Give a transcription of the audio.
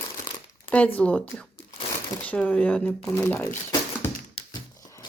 5 злотих, якщо я не помиляюсь.